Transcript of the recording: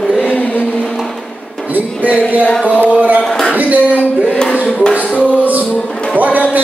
Me pegue agora, me dê um beijo gostoso. Pode até.